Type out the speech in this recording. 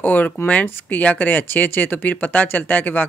और कमेंट्स किया करें अच्छे अच्छे, तो फिर पता चलता है कि।